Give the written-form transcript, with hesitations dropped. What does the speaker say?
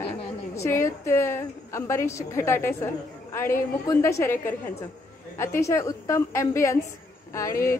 श्रीयुत Ambrish Ghatate sir आणि मुकुंद शेरेकर ह्यांचं अतिशय उत्तम ॲम्बियन्स आणि.